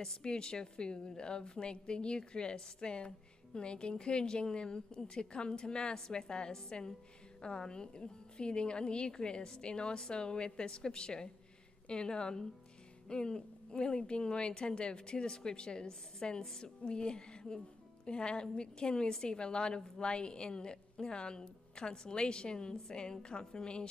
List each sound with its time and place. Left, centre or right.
0.0 s a woman's voice: centre